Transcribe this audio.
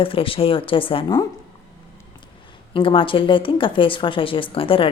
Fresh అయ్యి వచ్చేసాను. ఇంకా మా చెల్లి అయితే ఇంకా ఫేస్ వాష్ అయి చేసుకుని అయితే రెడీ.